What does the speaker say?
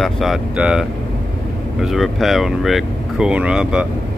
Had there was a repair on the rear corner, but